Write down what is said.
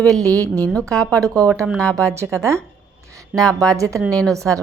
వెళ్ళి నిన్ను కాపాడుకోవటం నా బాధ్యత కదా. నా బాధ్యతను నేను.